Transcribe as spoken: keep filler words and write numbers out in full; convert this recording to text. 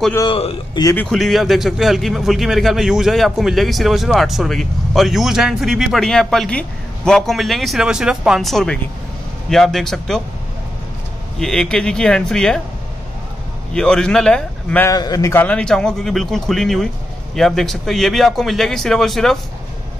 जो ये भी खुली हुई है, आप देख सकते हो, हल्की फुल्की मेरे ख्याल में यूज है, ये आपको मिल जाएगी सिर्फ और सिर्फ आठ सौ रुपए की। और use hand free भी पड़ी है एप्पल की, वो आपको मिल जाएंगी सिर्फ और सिर्फ पाँच सौ रुपए की। ये आप देख सकते हो, ये एक के जी की हैंड फ्री है, ये ओरिजिनल है, मैं निकालना नहीं चाहूंगा क्योंकि बिल्कुल खुली नहीं हुई। ये आप देख सकते हो, ये भी आपको मिल जाएगी सिर्फ और सिर्फ।